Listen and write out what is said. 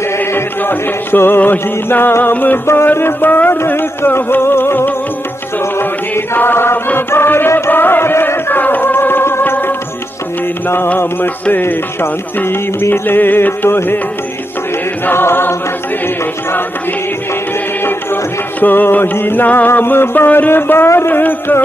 सोही नाम बार बार कहो, सोही नाम बार बार कहो। जिस नाम से शांति मिले तो है, जिस नाम से शांति मिले तो है, सोही नाम बार बार।